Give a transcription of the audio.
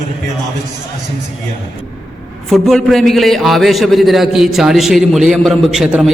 എന്ന് ആശംസിക്കുകയാണ്. ഫുട്ബോൾ പ്രേമികളെ ആവേശഭരിതരാക്കി ചാലിശ്ശേരി മുലയമ്പറമ്പ് ക്ഷേത്ര.